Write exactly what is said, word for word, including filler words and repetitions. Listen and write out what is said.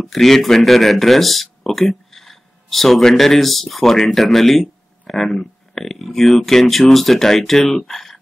Create vendor address. Okay, so vendor is for internally, and you can choose the title.